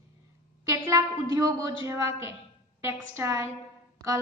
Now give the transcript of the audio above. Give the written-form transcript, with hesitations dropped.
કેટલાક ઉદ્યોગો જેવા કે ટેક્સટાઇલ.